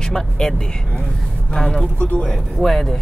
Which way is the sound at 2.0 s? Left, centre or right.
Left.